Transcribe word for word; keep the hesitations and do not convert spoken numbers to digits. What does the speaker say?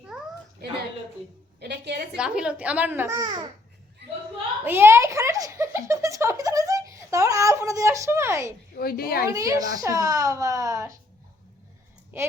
এটা এটা কে রেছে? গাফিলতি আমার না কিন্তু। ওই এইখানে ছবি তুলেছে, তারপর আলপনা দেওয়ার সময়। ওইটাই আইছে ওরে আর আসেনি। সাবাস। এই।